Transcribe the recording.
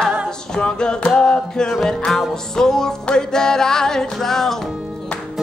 The stronger the current, I was so afraid that I'd drown.